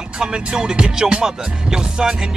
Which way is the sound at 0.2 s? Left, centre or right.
Centre.